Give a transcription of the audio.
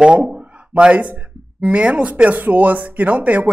Bom, mas menos pessoas que não têm o